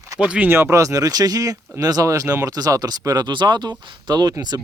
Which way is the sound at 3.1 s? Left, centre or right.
Right.